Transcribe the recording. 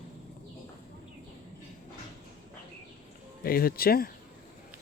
এই হচ্ছে।